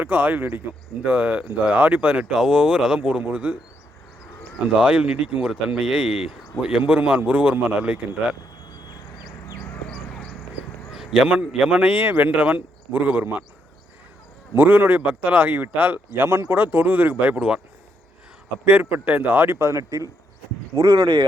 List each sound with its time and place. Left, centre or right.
0.0 s a man's voice: right
4.8 s speech: centre
10.9 s a man's voice: centre; by 13.4 s right
14.5 s a man's voice: right
16.2 s a man's voice: right; by 17.6 s centre
18.6 s a man's voice: right